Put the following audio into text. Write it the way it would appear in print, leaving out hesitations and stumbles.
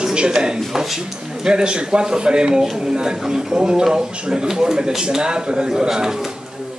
Succedendo, noi adesso il 4 faremo un incontro sulle riforme del Senato e del Litorale.